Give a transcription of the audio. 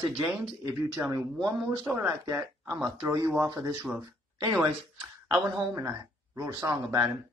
Said, James, if you tell me one more story like that, I'm going to throw you off of this roof. Anyways, I went home and I wrote a song about him.